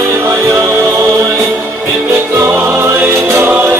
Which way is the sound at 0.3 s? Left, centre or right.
Right.